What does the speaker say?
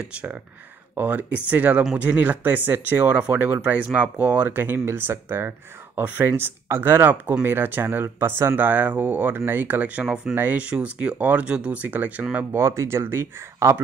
अच्छा है और इससे ज़्यादा मुझे नहीं लगता इससे अच्छे और अफोर्डेबल प्राइस में आपको और कहीं मिल सकता है। और फ्रेंड्स, अगर आपको मेरा चैनल पसंद आया हो और नई कलेक्शन ऑफ नए शूज़ की और जो दूसरी कलेक्शन मैं बहुत ही जल्दी आप।